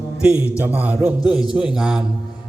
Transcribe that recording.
ที่จะมาร่วมด้วยช่วยงาน